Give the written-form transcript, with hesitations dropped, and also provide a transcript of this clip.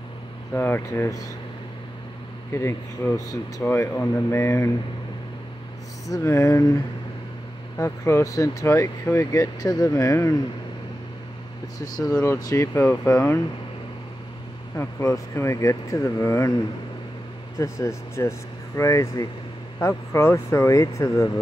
There it is. Getting close and tight on the moon. It's the moon. How close and tight can we get to the moon? It's just a little cheapo phone. How close can we get to the moon? This is just crazy. How close are we to the moon?